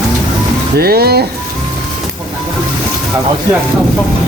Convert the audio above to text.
เอ๊ะ เอาเชือกเข้าช่อง